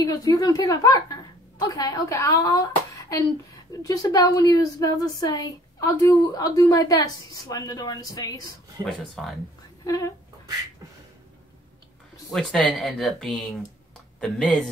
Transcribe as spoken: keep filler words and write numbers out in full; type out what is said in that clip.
He goes, "You're gonna pick my partner. Okay, okay. I'll, I'll. And just about when he was about to say, I'll do, I'll do my best, he slammed the door in his face. Which was fun. Which then ended up being The Miz.